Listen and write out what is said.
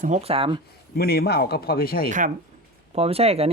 63 มื้อนี้มาเอากับพ่อพิชัย ครับ พ่อพิชัยก็